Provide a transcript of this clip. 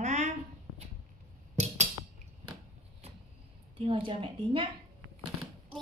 Lắm. Thì ngồi chờ mẹ tí nhá.